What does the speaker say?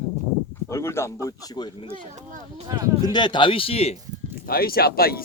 얼굴도 안 보시고 이러는 거죠. 근데 다윗이 아빠.